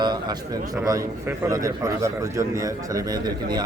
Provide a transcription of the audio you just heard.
আসবেন সবাই ওনাদের পরিবার পরিজন নিয়ে, ছেলে মেয়েদেরকে নিয়ে।